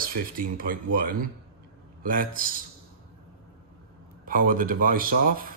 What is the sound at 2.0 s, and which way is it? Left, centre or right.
Speech, right.